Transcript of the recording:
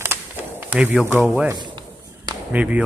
Maybe you'll go away. Maybe you'll